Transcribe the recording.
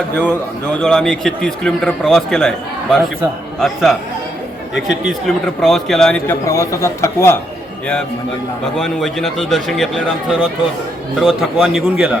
जवळजवळ आम्ही 130 किलोमीटर प्रवास केला आहे बार्शी. आजचा 130 किलोमीटर प्रवास केला आणि त्या प्रवासाचा थकवा या भगवान वैजनाथाचं दर्शन घेतल्यावर आमचा सर्व थकवा निघून गेला.